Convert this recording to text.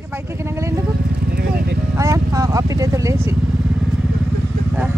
Bike එක නැගලා එන්නකෝ. අයන් අපිට ඒක ලේසි.